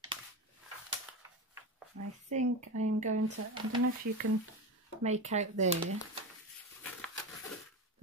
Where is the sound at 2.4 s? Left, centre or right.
Right.